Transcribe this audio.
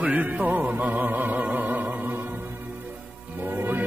떠나.